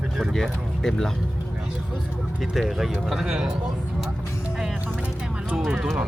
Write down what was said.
คนเยอะเต็มลำพี่เตยก็อยู่ข้างหลัง เขาไม่ได้แจ้งมาล่วงหน้า。